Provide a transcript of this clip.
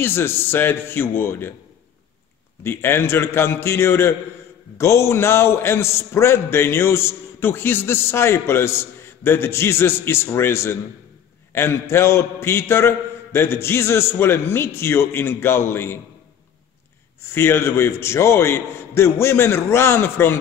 Jesus said he would. The angel continued, "Go now and spread the news to his disciples that Jesus is risen, and tell Peter that Jesus will meet you in Galilee." Filled with joy, the women ran from